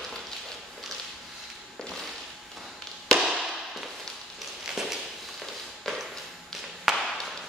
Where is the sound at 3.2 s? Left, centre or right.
Centre.